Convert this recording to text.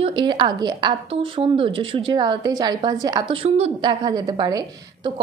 এর আগে এত সৌন্দর্য, সূর্যের আলোতে চারিপাশ যে এত সুন্দর দেখা যেতে পারে তো।